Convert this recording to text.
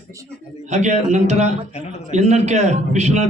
ಹಾಗೆ ನಂತರ NRK Vishwanath.